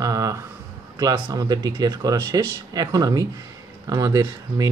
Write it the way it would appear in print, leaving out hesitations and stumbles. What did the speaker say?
Class আমাদের declare করা শেষ। এখন আমি আমাদের মেইন